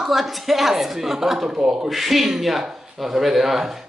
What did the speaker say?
A te. Sì, molto poco. Scimmia! No, sapete, no?